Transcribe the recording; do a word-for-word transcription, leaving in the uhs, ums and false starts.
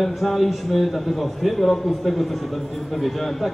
Wręczaliśmy, dlatego w tym roku, z tego co się dowiedziałem, tak.